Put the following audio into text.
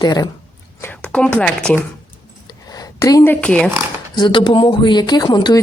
В комплекті трійники, за допомогою яких монтують.